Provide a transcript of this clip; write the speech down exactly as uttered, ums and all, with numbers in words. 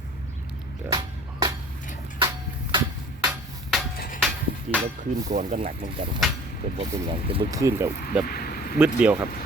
ก็ จริงๆแล้วคืนก่อนก็หนักเหมือนกันครับแต่บ่เป็นอย่างแต่เมื่อคืนก็แบบบึดเดียวครับ